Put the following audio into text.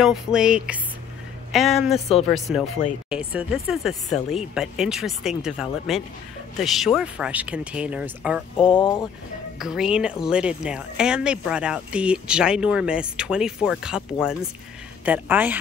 Snowflakes and the silver snowflake. Okay, so this is a silly but interesting development. The SureFresh containers are all green lidded now, and they brought out the ginormous 24 cup ones that I